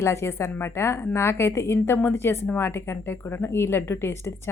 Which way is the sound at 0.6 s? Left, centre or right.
Left.